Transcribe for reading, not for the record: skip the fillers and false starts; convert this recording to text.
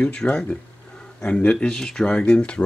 Huge dragon. And it is just dragging through.